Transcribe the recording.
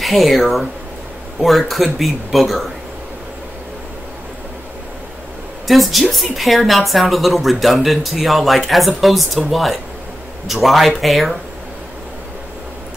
Pear, or it could be booger. Does juicy pear not sound a little redundant to y'all? Like, as opposed to what? Dry pear?